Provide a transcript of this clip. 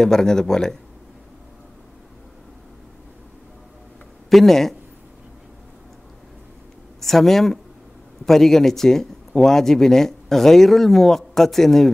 പറഞ്ഞതുപോലെ. പിന്നെ സമയം പരിഗണിച്ച് വാജിബിനെ ഗൈറുൽ മുവഖത്ത് എന്ന്